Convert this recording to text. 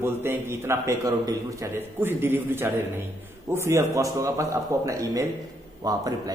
बोलते हैं कि इतना पे करो डिलीवरी चार्जेस, कुछ डिलीवरी चार्जेस नहीं, वो free of cost होगा। बस आपको अपना ईमेल वहां पर रिप्लाई।